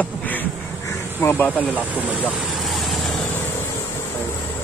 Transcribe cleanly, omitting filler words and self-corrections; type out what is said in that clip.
Mga bata lalakas pumadyak.